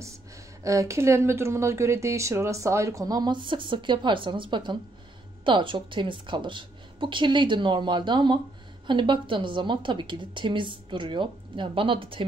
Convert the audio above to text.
Kirlenme durumuna göre değişir, orası ayrı konu ama sık sık yaparsanız bakın daha çok temiz kalır. Bu kirliydi normalde ama hani baktığınız zaman tabii ki de temiz duruyor. Yani bana da temiz.